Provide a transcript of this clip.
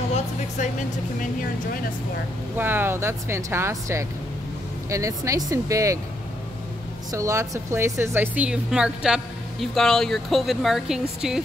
Lots of excitement to come in here and join us for. Wow, that's fantastic. And it's nice and big. So lots of places. I see you've marked up. You've got all your COVID markings too.